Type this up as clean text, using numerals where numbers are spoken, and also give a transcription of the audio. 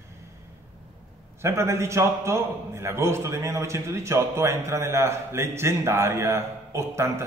Sempre nel 18, nell'agosto del 1918, entra nella leggendaria 86.